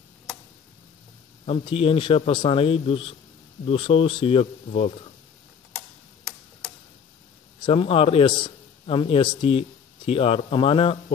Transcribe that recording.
ئەم TN یشە پەستانەکەی 231 ڤۆڵت. ئەم RS، ئەم ST، TR ئەمانە.